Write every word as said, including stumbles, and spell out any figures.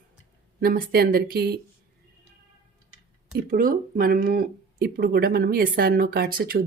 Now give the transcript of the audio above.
నమస్తే అందరికీ. ఇప్పుడు మనము ఇప్పుడు కూడా మనము yes are no cards చూద్దాం.